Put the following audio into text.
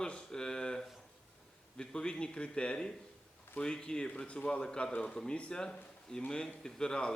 Відповідні критерії, по які працювала кадрова комісія, і ми підбирали.